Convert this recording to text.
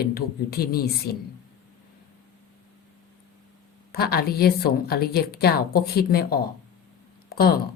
เป็นทุกข์อยู่ที่หนี้สิน พระอริยสงฆ์อริยเจ้าก็คิดไม่ออก ก็